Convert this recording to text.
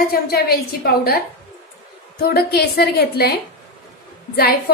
चमचा वेलची पावडर, थोडं केसर घेतलंय, जायफळ.